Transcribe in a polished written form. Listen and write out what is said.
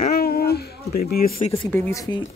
Baby is asleep. I see baby's feet.